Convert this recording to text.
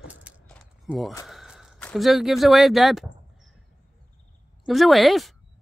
What? Gives a wave, Deb. Gives a wave.